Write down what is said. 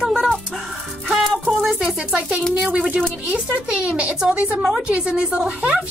A little, how cool is this? It's like they knew we were doing an Easter theme. It's all these emojis in these little half